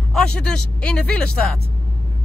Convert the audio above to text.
Als je dus in de file staat.